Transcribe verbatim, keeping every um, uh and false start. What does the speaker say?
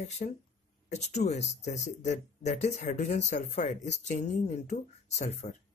Reaction H two S, that, that, that is hydrogen sulfide, is changing into sulfur.